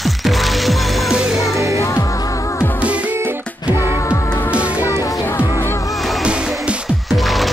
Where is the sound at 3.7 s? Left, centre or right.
Left.